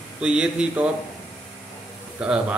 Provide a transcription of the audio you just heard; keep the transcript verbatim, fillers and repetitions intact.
तो ये थी टॉप।